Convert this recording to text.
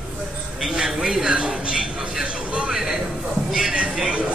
Y que cuida a sus chicos y a sus jóvenes tiene el triunfo.